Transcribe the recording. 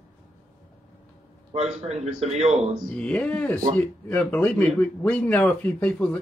Close friends with some of yours? Yes, believe me, we know a few people.